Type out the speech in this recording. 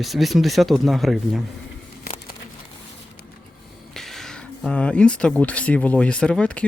81 гривня. Інстагуд всі вологі серветки.